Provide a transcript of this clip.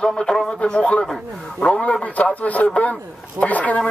38 მუხლები, რომლებიც აწესებენ.